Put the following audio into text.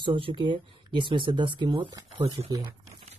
हो चुकी है, जिसमें से 10 की मौत हो चुकी है।